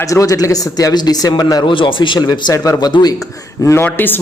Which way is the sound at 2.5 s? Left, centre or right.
Left.